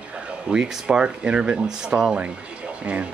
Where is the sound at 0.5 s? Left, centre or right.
Centre.